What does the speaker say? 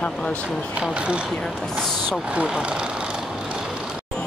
Can't believe there's photography here. That's so cool.